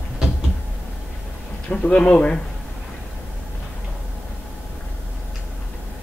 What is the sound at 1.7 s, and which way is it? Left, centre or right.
Speech, left.